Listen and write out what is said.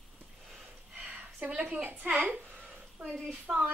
So we're looking at 10. We're going to do 5.